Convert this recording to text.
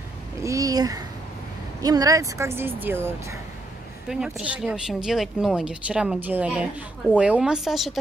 И им нравится, как здесь делают. Сегодня пришли, в общем, делать ноги. Вчера мы делали ойл массаж, это